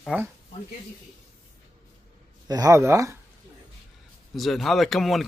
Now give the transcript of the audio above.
ها؟ 1 kg فيه. هذا زين، هذا كم 1؟